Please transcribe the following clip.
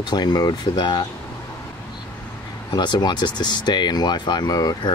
Airplane mode for that. Unless it wants us to stay in Wi-Fi mode, or